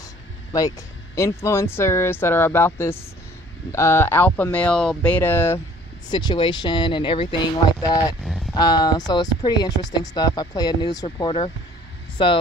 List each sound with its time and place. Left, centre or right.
0.5 s speech: centre
8.2 s a sound: centre
8.5 s speech: centre